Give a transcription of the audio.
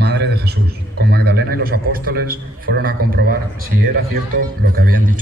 Madre de Jesús, con Magdalena y los apóstoles, fueron a comprobar si era cierto lo que habían dicho.